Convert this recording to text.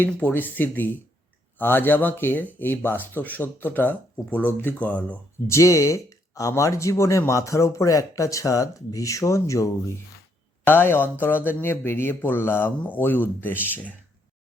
পরিস্থিতি আজ আমাকে এই বাস্তব সত্যটা উপলব্ধি করালো যে আমার জীবনে মাথার ওপরে একটা ছাদ ভীষণ জরুরি। তাই অন্তরাদের নিয়ে বেরিয়ে পড়লাম ওই উদ্দেশ্যে।